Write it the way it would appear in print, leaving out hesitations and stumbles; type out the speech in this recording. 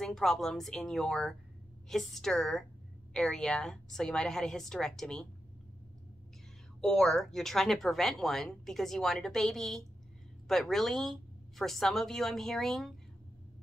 Problems in your hyster area. So you might have had a hysterectomy, or you're trying to prevent one because you wanted a baby. But really, for some of you, I'm hearing